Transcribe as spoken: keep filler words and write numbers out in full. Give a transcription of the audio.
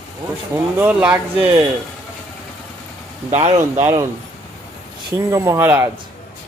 খুব সুন্দর লাগছে, দারুণ দারুণ সিংহ মহারাজ।